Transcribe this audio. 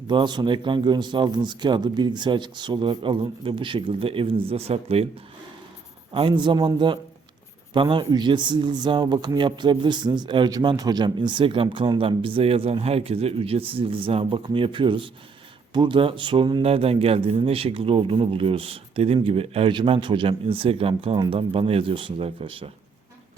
Daha sonra ekran görüntüsü aldığınız kağıdı bilgisayar çıktısı olarak alın ve bu şekilde evinizde saklayın. Aynı zamanda bana ücretsiz yıldızname bakımı yaptırabilirsiniz. Ercüment Hocam Instagram kanalından bize yazan herkese ücretsiz yıldızname bakımı yapıyoruz. Burada sorunun nereden geldiğini, ne şekilde olduğunu buluyoruz. Dediğim gibi Ercüment Hocam Instagram kanalından bana yazıyorsunuz arkadaşlar.